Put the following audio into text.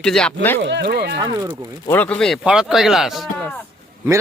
KG আপনি? আমি ওরকমই। ওরকমই। ফরহাদ কয় গ্লাস?